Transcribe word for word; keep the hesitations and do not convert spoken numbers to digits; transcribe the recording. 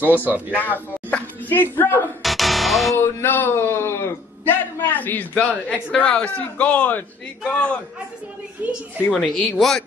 Sauce up, yeah. Nah, she's drunk. Oh no. Dead man. She's done. Extra out. She gone. She gone. I just want to eat. She wanna eat what?